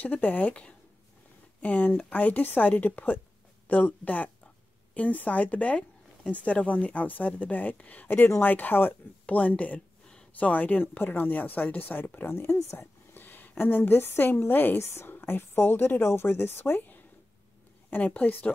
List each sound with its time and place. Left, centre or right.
0.0 s a woman's voice: left